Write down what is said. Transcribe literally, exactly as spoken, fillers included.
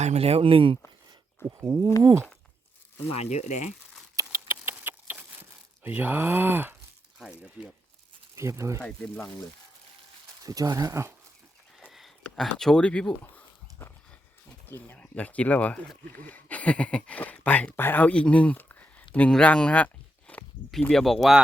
ได้มาแล้วหนึ่งโอ้โห ประมาณเยอะเด้ พยา ไข่ก็เพียบ เพียบเลย ไข่เต็มรังเลย สุดยอดฮะเอาอ่ะโชว์ดิพี่ผู้ กินแล้ว อยากกินแล้วเหรอ ไปไปเอาอีกหนึ่งหนึ่งรังนะฮะ พี่เบียร์บอกว่า